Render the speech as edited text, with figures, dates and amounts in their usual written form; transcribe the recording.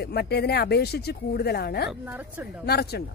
മറ്റേതിനെ അപേക്ഷിച്ച് കൂടുതലാണ്, നിറച്ചുണ്ടോ?